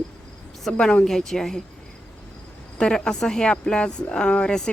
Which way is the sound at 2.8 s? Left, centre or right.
Centre.